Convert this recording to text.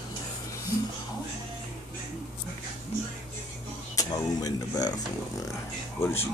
My roommate in the bathroom, man. What is she